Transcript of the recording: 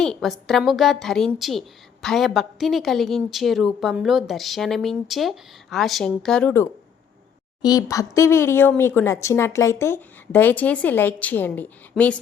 వస్త్రముగా ధరించి భయభక్తిని కలిగించే రూపంలో దర్శనమించే ఆ శంకరుడు. ఈ భక్తి వీడియో మీకు నచ్చినట్లయితే దయచేసి లైక్ చేయండి. మీ